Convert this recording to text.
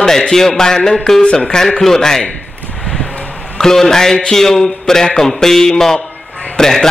ដែលជាវបានហ្នឹងគឺសំខាន់ខ្លួនឯង ខ្លួនឯងជាវព្រះគម្ពីរមកព្រះ។